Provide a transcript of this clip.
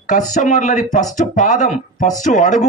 కస్టమర్లది first పాదం, first అడుగు.